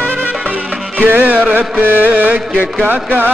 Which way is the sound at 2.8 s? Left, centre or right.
Right.